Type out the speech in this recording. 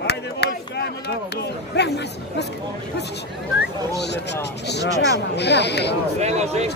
Ajde, vojska, ajmo Bravo, Masić. Bravo, bravo.